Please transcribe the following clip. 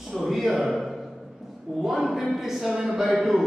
So here 157 by 2.